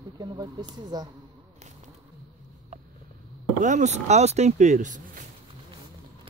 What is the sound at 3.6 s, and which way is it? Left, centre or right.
Speech, right.